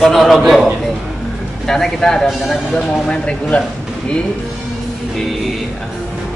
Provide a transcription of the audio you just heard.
Ponorogo. Oke. Rencana kita ada rencana juga mau main reguler di